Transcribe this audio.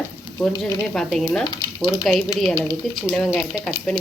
பொரிஞ்சதுமே பார்த்தீங்கன்னா ஒரு கைப்பிடி அளவுக்கு சின்ன வெங்காயத்தை கட் பண்ணி.